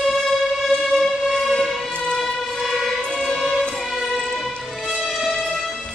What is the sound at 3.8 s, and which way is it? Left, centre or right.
Music, centre.